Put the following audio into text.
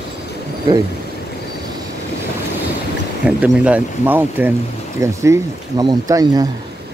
Okay. Gente, mira, mountain. You can see, una montaña.